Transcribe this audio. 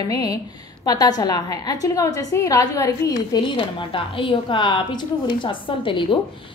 में పతా చలా హై. యాక్చువల్గా వచ్చేసి రాజుగారికి ఇది తెలియదు అనమాట. ఈ యొక్క పిచ్చుక గురించి అస్సలు తెలీదు.